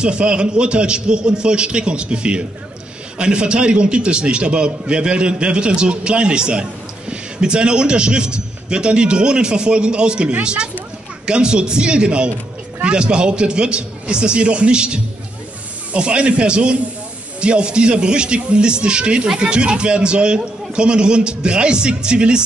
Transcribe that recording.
Verfahren, Urteilsspruch und Vollstreckungsbefehl. Eine Verteidigung gibt es nicht, aber wer wird denn so kleinlich sein? Mit seiner Unterschrift wird dann die Drohnenverfolgung ausgelöst. Ganz so zielgenau, wie das behauptet wird, ist das jedoch nicht. Auf eine Person, die auf dieser berüchtigten Liste steht und getötet werden soll, kommen rund 30 Zivilisten.